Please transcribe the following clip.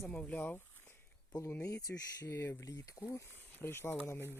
Замовляв полуницю ще влітку. Прийшла вона мені.